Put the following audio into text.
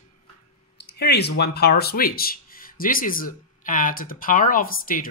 Here is one power switch. This is at the power off state.